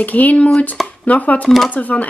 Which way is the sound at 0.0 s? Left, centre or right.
Left.